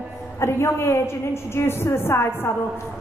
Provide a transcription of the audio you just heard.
At a young age and introduced to the side saddle.